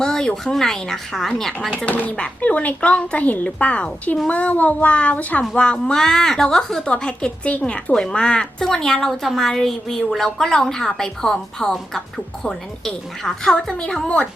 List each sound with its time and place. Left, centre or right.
0.0 s a sound: centre
0.5 s a woman's voice: centre
1.7 s speech: left
5.8 s a woman's voice: centre
6.8 s a woman's voice: left